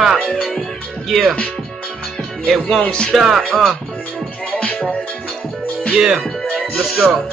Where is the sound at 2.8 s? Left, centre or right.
Centre.